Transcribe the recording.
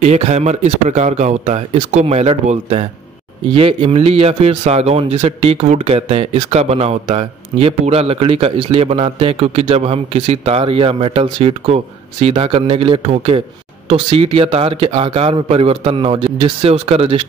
एक हैमर इस प्रकार का होता है, इसको मैलेट बोलते हैं। ये इमली या फिर सागौन जिसे टीक वुड कहते हैं, इसका बना होता है। ये पूरा लकड़ी का इसलिए बनाते हैं क्योंकि जब हम किसी तार या मेटल सीट को सीधा करने के लिए ठोके तो सीट या तार के आकार में परिवर्तन न हो, जिससे उसका।